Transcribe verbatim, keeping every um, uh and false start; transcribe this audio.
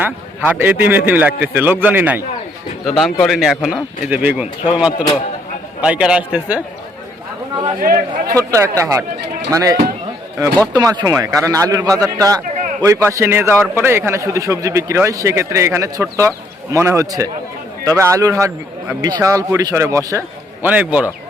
হাট এতিম এতিম লাগতেছে, লোকজনই নাই, তো দাম করেনি এখনো। এই যে বেগুন সবেমাত্র পাইকার আসতেছে। ছোট্ট একটা হাট, মানে আহ, বর্তমান সময়ে, কারণ আলুর বাজারটা ওই পাশে নিয়ে যাওয়ার পরে এখানে শুধু সবজি বিক্রি হয়, সেক্ষেত্রে এখানে ছোট্ট মনে হচ্ছে। তবে আলুর হাট বিশাল পরিসরে বসে, অনেক বড়।